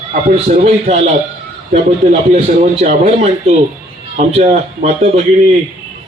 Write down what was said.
आपण सर्व इथं आलात त्याबद्दल आपल्या सर्वांचे आभार मानतो. आमच्या माता भगिनी.